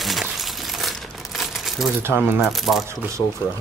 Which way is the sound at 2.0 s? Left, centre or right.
Right.